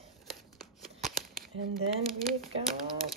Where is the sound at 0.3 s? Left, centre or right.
Centre.